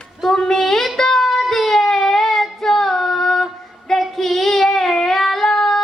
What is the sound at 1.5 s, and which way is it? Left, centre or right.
Child singing, centre.